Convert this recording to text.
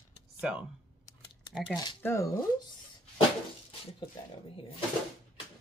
So I got those. Let me put that over here.